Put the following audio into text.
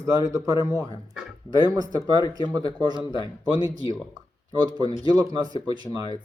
Далі до перемоги. Дивимось тепер, яким буде кожен день. Понеділок. От понеділок у нас і починається.